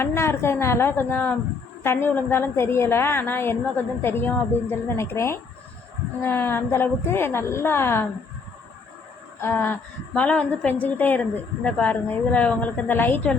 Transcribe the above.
மண்ணாக இருக்கிறதுனால கொஞ்சம் தண்ணி விழுந்தாலும் தெரியலை. ஆனால் என்ன கொஞ்சம் தெரியும் அப்படின்னு சொல்லி நினைக்கிறேன். அந்தளவுக்கு நல்லா மழை வந்து பெஞ்சிக்கிட்டே இருந்து. இந்த பாருங்கள், இதில் உங்களுக்கு இந்த லைட்.